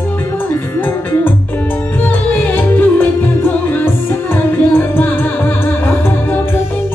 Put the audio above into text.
Masa depan. Golek duit kanggo masa depan.